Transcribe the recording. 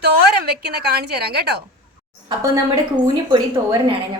തോരൻ വെക്കുന്ന കാണിച്ചു തരാം കേട്ടോ. അപ്പോൾ നമ്മുടെ കൂനിപ്പൊടി തോരനാണ് ഞാൻ.